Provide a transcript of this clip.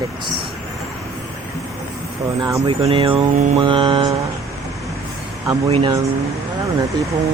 So naamoy ko na yung mga amoy ng, alam mo na, tipong.